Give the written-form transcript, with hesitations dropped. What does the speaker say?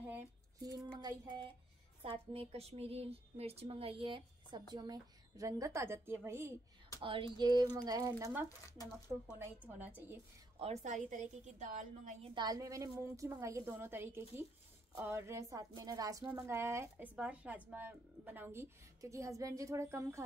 है, हींग मंगाई है, साथ में कश्मीरी मिर्च मंगाई है, सब्जियों में रंगत आ जाती है भाई। और ये मंगाया है नमक, नमक तो होना ही होना चाहिए। और सारी तरीके की दाल मंगाई है, दाल में मैंने मूंग की मंगाई है दोनों तरीके की। और साथ में ना राजमा मंगाया है, इस बार राजमा बनाऊंगी क्योंकि हस्बैंड जी थोड़ा कम खा।